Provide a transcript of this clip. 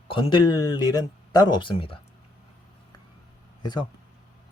건들 일은 따로 없습니다. 그래서.